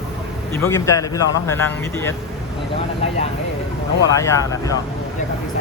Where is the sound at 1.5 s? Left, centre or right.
Centre.